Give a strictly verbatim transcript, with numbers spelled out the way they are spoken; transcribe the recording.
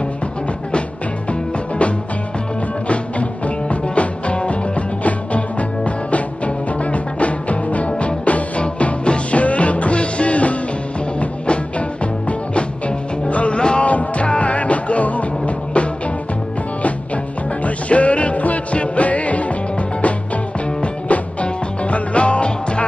I should have quit you a long time ago. I should have quit you, babe, a long time.